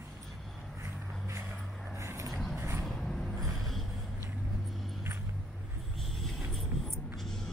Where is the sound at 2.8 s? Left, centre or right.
Centre.